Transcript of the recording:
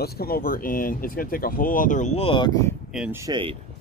Let's come over and it's going to take a whole other look in shade.